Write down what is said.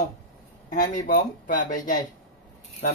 24 và bề dày là.